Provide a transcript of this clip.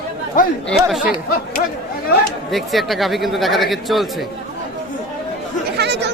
এই পাশে দেখছি একটা গাভী কিন্তু দেখা দেখি চলছে। এখানে।